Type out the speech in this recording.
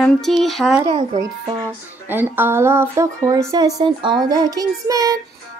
Humpty had a great fall, and all of the horses and all the king's men.